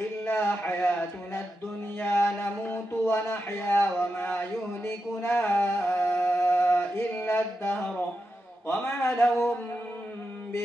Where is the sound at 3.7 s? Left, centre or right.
Left.